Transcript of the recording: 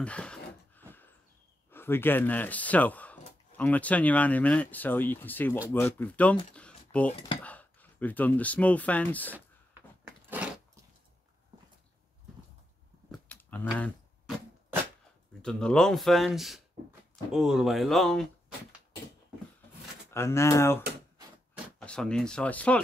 We're getting there. So I'm going to turn you around in a minute so you can see what work we've done. But we've done the small fence, and then we've done the long fence all the way along, and now that's on the inside, slightly.